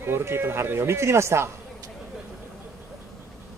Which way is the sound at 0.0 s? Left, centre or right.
Right.